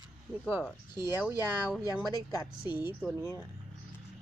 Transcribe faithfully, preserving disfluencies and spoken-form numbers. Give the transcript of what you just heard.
นี่ก็เขียวยาวยังไม่ได้กัดสีตัวนี้